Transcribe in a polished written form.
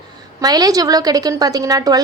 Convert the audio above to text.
Mileage எவ்வளோ கிடைக்குன்னு பார்த்தீங்கன்னா 12.